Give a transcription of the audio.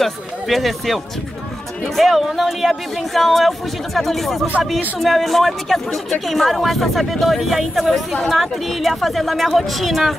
Pereceu. Eu não li a Bíblia, então eu fugi do catolicismo, sabe isso, meu irmão? É porque as bruxas que queimaram essa sabedoria, então eu sigo na trilha, fazendo a minha rotina.